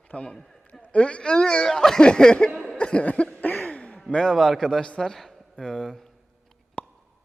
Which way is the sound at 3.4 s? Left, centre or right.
Left.